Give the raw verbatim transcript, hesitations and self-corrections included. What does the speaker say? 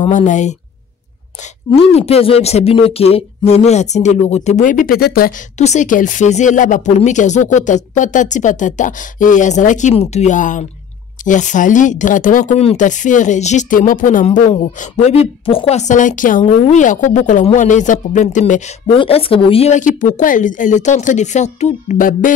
Mama na ye nini mpe ezoyebisa bino ke Nene atindi eloko te? Boyebi peut-être tout ce qu'elle faisait là, bapolémique azokota patati patata, e azalaki mutu ya ya Fally, directement akomi moto ya Ferre justement mpona mbongo. Boyebi pourquoi asalaki yango? Oui, akobokola mwana, eza problème te, mais est ce que boyebaki pourquoi elle, elle est en train de faire tout babe?